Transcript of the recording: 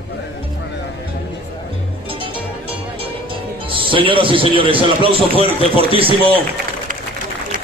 Señoras y señores, el aplauso fuerte, fortísimo.